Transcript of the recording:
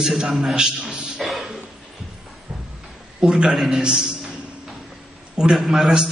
Luzetan nahastuz. Ur garenez, urak marraztu.